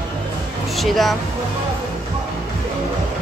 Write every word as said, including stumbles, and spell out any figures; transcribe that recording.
Și da.